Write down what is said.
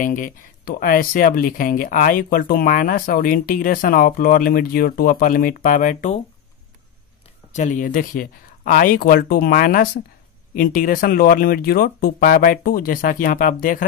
तो ऐसे अब लिखेंगे I equal to minus और integration of lower limit 0 to upper limit pi by 2। चलिए देखिए I equal to minus integration lower limit 0 to pi by 2, जैसा कि यहाँ पे आप देख रहे।